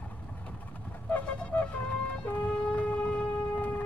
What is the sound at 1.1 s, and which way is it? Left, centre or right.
Wind instrument, left.